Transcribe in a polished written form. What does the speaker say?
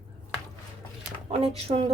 অনেক সুন্দর।